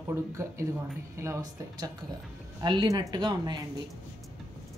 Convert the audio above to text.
పొడుగ్గా ఇదిగోండి ఇలా వస్తాయి, చక్కగా అల్లినట్టుగా ఉన్నాయండి.